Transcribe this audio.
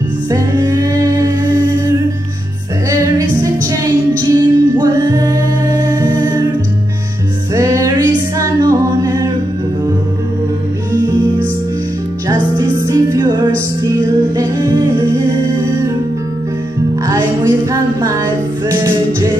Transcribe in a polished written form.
Fair, fair is a changing word. Fair is an honor promise. Justice if you're still there. I will have my fair.